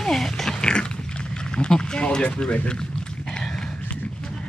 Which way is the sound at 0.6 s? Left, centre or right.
Left.